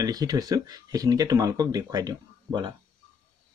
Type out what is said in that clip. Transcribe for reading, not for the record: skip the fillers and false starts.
লিখি থৈছোঁ, সেইখিনিকে তোমালোকক দেখুৱাই দিওঁ ব'লা।